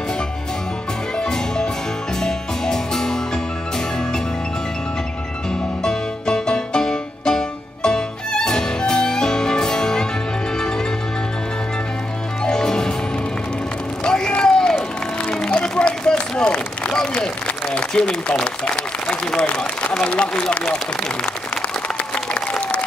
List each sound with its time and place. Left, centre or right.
1.1 s music: centre
5.9 s music: centre
12.4 s music: centre
14.0 s a sound: centre
15.2 s run: centre
17.7 s applause: centre
19.9 s a sound: left
21.8 s applause: left